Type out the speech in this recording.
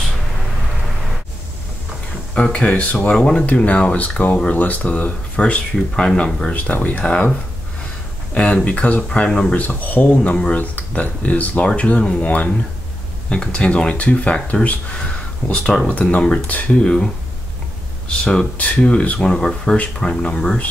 Okay, so what I want to do now is go over a list of the first few prime numbers that we have. And because a prime number is a whole number that is larger than 1 and contains only two factors, we'll start with the number 2. So 2 is one of our first prime numbers.